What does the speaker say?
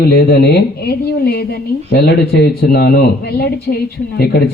లేదని ఏదియు లేదని వెల్లడి చేయుచున్నాను. వెల్లడి చేయుచున్నాను. ఇక్కడ.